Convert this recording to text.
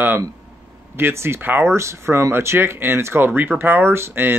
gets these powers from a chick, and it's called Reaper powers, and